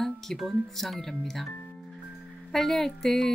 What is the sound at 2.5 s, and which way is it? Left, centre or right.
Speech, centre.